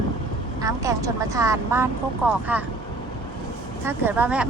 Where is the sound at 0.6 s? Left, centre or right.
Centre.